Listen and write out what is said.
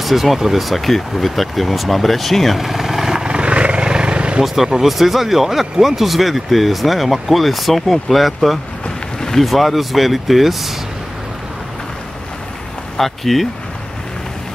Vocês vão atravessar aqui, aproveitar que temos uma brechinha, mostrar para vocês ali, ó, olha quantos VLTs, né? É uma coleção completa de vários VLTs aqui.